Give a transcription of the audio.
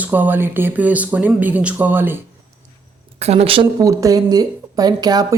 Tape వేసుకొని బిగించుకోవాలి. Connection పూర్తయింది. పైన క్యాప్.